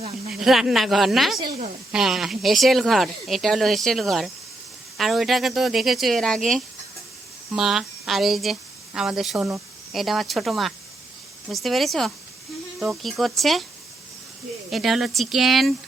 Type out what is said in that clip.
রান্নাঘর না? হ্যাঁ, হেসেল ঘর, এটা হলো হেসেল ঘর। আর ওইটাকে তো দেখেছো এর আগে মা। আর এই যে আমাদের সোনু, এটা আমার ছোট মা, বুঝতে পেরেছো তো কি করছে? এটা হলো চিকেন।